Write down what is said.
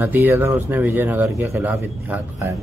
नतीजतन उसने विजयनगर के ख़िलाफ़ इत्तेहाद कायम।